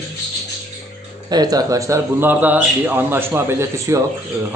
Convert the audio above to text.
Evet arkadaşlar, bunlarda bir anlaşma belirtisi yok.